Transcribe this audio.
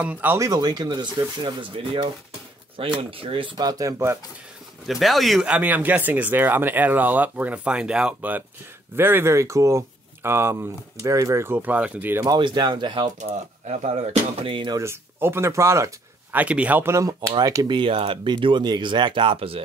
I'll leave a link in the description of this video for anyone curious about them. But the value, I mean, I'm guessing is there. I'm going to add it all up. We're going to find out. But very, very cool. Very, very cool product indeed. I'm always down to help out other company, you know, just open their product. I could be helping them, or I could be doing the exact opposite.